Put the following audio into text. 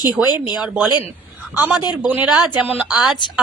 হয়ে মেয়র বলেন, আমাদের বোনেরা যেমন আজ।